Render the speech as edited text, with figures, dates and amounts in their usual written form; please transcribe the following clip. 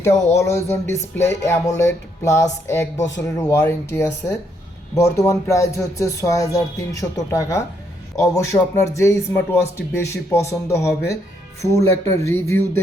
এটাও Always on display, AMOLED plus 1 বছরের warranty আছে। বর্তমান প্রাইস হচ্ছে 6300 টাকা। অবশ্য আপনার যেই স্মার্ট ওয়াচটি বেশি পছন্দ হবে, ফুল একটা রিভিউ।